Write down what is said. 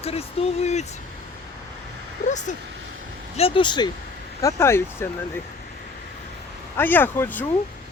Використовують просто для душі, катаються на них. А я ходжу.